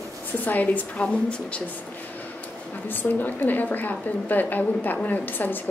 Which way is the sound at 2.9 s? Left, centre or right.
Left.